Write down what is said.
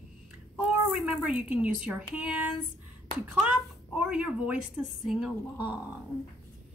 Or remember, you can use your hands to clap or your voice to sing along.